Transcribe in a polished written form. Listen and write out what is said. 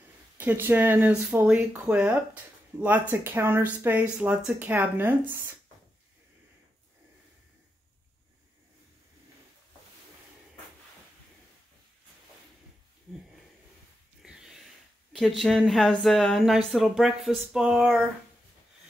Kitchen is fully equipped. Lots of counter space, lots of cabinets. Kitchen has a nice little breakfast bar.